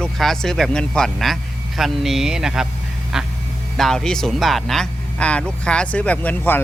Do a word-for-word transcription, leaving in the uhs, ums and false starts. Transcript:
ลูกค้าซื้อแบบเงินผ่อนนะ คันนี้นะครับอ่ะดาวน์ที่ศูนย์บาทนะอ่าลูกค้าซื้อแบบเงินผ่อน